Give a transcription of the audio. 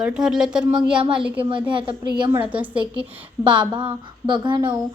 ठरलं तर मग या मालिकेमध्ये आता प्रिया म्हणत असते की बाबा बघा ना हो.